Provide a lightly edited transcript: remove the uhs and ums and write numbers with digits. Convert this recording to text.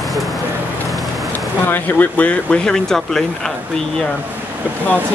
Hi, we're here in Dublin at the party.